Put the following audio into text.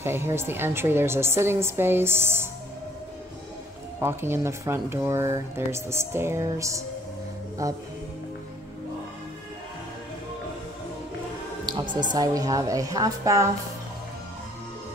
Okay, here's the entry. There's a sitting space. Walking in the front door, there's the stairs up. Up to the side, we have a half bath.